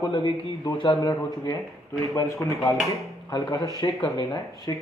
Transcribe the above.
आपको लगे कि 2-4 मिनट हो चुके हैं तो एक बार इसको निकाल के हल्का सा शेक कर लेना है। शेक।